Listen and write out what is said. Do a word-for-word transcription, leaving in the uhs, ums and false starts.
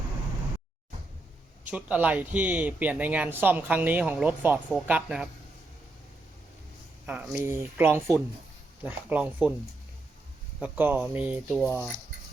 ชุดอะไหล่ที่เปลี่ยนในงานซ่อมครั้งนี้ของรถ Ford Focus นะครับ มีกรองฝุ่นนะกรองฝุ่น แล้วก็มีตัว